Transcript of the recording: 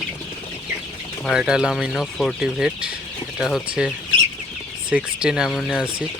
Vital amino ফোর্টিভেট, এটা হচ্ছে 16 amino acid.